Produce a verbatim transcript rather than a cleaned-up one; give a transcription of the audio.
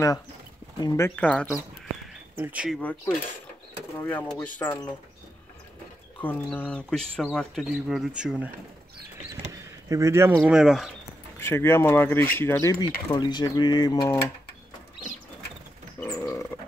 Imbeccato, il cibo è questo. Proviamo quest'anno con questa parte di riproduzione e vediamo come va. Seguiamo la crescita dei piccoli, seguiremo eh,